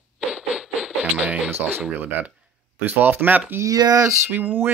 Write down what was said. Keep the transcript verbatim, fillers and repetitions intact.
And my aim is also really bad. Please fall off the map. Yes, we win.